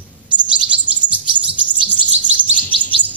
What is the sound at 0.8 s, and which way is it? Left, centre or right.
Chirp, right.